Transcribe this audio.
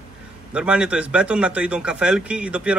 Normalnie to jest beton, na to idą kafelki i dopiero